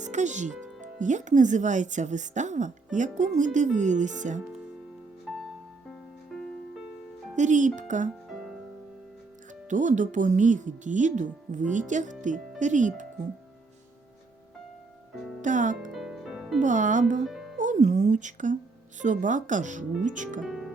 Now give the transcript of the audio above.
Скажіть, як називається вистава, яку ми дивилися? Ріпка. Хто допоміг діду витягти ріпку? Так, баба, онучка, собака жучка.